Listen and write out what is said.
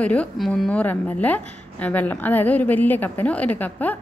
ഒരു 300 ml വെള്ളം, അതായത് ഒരു വലിയ കപ്പിന് ഒരു കപ്പ്.